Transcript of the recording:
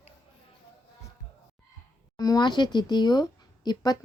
ಅಮಾವಾಸ್ಯೆ ತಿಥಿಯು.